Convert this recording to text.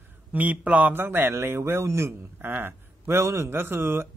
มีปลอมตั้งแต่เลเวล1เวล1ก็คือ